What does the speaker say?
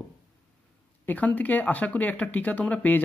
এখান থেকে আশা করি একটা টিকা তোমরা পেয়ে।